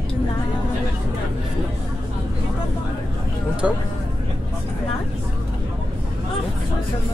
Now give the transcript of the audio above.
Unter?